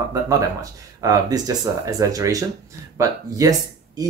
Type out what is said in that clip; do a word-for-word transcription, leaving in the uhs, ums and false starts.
Not, not that much. Uh, this is just an exaggeration. But yes,